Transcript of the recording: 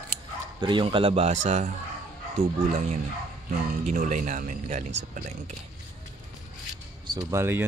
Pero yung kalabasa, tubo lang yan eh, nung ginulay namin galing sa palengke. So bale yun.